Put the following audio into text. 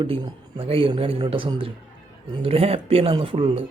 കിട്ടിയിരുന്നു. എന്നാൽ കൈ കൊണ്ട് കാണിക്കണം കേട്ടോ സുന്ദരം. എന്തൊരു ഹാപ്പിയാണ് അന്ന് ഫുള്ള്.